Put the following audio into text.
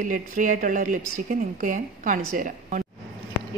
Lid free ആയിട്ടുള്ള ഒരു lipstick നിങ്ങൾക്ക് ഞാൻ കാണിച്ചു തരാം.